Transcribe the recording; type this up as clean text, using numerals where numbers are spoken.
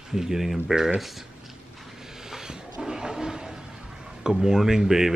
Are you getting embarrassed? Good morning, baby.